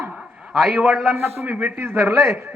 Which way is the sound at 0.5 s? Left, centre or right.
Centre.